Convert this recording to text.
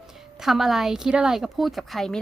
ทำอะไรคิดอะไรก็พูดกับใครไม่